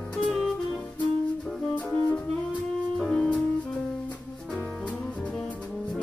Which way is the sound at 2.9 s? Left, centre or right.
Centre.